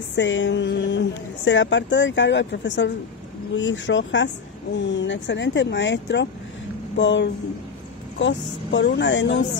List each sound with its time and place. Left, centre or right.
0.1 s a woman's voice: left